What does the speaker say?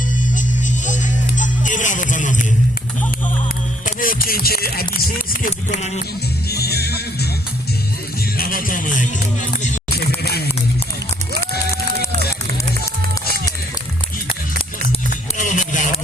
I brawo panowie. To było cięcie abisyńskie w wykonaniu. Brawo Tomek. Brawami. Brawo Bogdan.